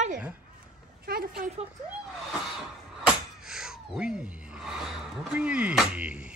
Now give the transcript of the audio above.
Try the flying fox. Wee. Wee.